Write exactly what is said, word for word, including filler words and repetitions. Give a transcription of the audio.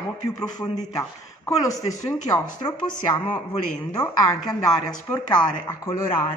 Più profondità. Con lo stesso inchiostro possiamo, volendo, anche andare a sporcare, a colorare.